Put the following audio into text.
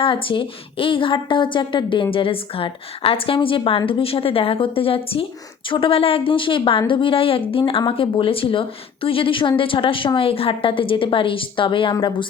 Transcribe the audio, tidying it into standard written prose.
আছে। এই ঘাটটা হচ্ছে একটা ডেঞ্জারাস ঘাট। আজকে আমি যে বান্ধবীর সাথে দেখা করতে যাচ্ছি, ছোটোবেলায় একদিন সেই বান্ধবীরাই একদিন আমাকে বলেছিল, তুই যদি সন্ধ্যে 6টার সময় এই ঘাটটাতে যেতে পারিস তবেই আমরা বুঝতে।